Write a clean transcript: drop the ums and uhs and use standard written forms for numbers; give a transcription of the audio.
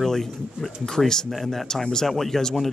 Really increase in that time. Was that what you guys wanted?